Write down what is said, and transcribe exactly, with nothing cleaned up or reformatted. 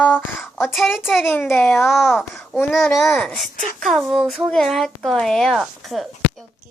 어, 체리체리인데요. 오늘은 스티커북 소개를 할 거예요. 그 여기.